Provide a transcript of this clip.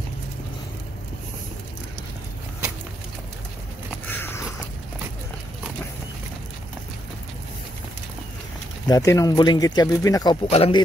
Dati nung bulinggit ka, bibi, nakaupo ka lang dito.